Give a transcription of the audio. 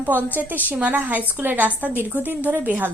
পঞ্চায়েতের সীমানা হাই স্কুলের রাস্তা দীর্ঘদিন ধরে বেহাল।